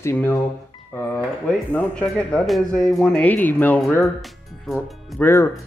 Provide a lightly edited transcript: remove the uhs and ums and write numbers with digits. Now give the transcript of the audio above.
Mil. Wait, no, check it. That is a 180 mil rear.